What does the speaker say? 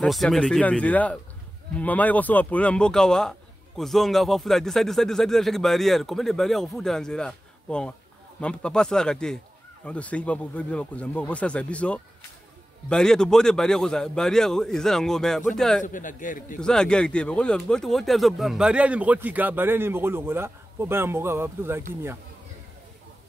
Nzela mama ekosomba produit na mboka awa, kozonga afuta 10 10 10 10 chaque barrière. Combien de barrière kofuta na nzela? Bon, papa asalaka te. Yango tosengi bino bakonzi ya mboka bosalisa biso barrière. Tobote barrière, kozala barrière eza nango, mais toza na guerre te. Botia biso barrière nini bokotika, barrière nini bokolongola, mpo bana mboka tozala kimia.